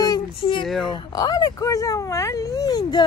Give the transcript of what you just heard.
Deus do céu. Olha que coisa mais linda.